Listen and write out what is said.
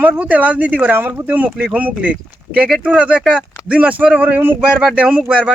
আমার পুতে রাজনীতি করে, আমার পুতে অমুক লিখ অমুক লিখ। কেকের টুরা তো একটা 2 মাস পরে পরে অমুক ভাইয়ের বার্থডে, অমুক ভাইয়ের।